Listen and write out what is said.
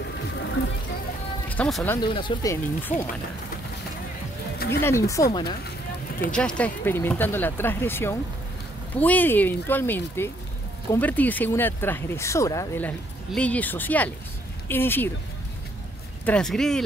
Estamos hablando de una suerte de ninfómana. Y una ninfómana que ya está experimentando la transgresión puede eventualmente convertirse en una transgresora de las leyes sociales. Es decir, transgrede.